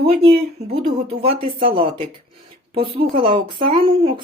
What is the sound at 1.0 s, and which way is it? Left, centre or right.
Speech, right.